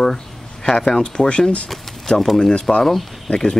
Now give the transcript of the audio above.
Half-ounce portions, dump them in this bottle. That gives me